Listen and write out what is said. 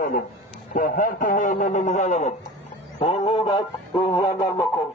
Ve her türlü önlemimizi alalım. Zonguldak İl Jandarma Komiseri.